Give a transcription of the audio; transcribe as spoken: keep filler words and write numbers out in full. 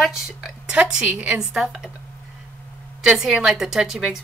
Touch, touchy and stuff. Just hearing like the touchy makes